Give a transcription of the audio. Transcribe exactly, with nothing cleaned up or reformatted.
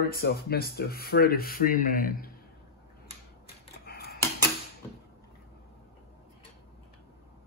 Works of Mister Freddie Freeman.